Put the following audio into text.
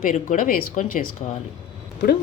పెరుగు కూడా వేసుకొని చేసుకోవాలి. ఇప్పుడు.